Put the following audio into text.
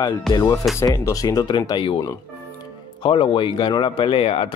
Del UFC 231. Holloway ganó la pelea a